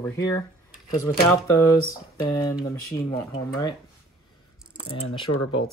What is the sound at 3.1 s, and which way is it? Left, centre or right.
Speech, centre.